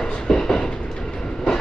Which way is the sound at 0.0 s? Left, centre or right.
Left.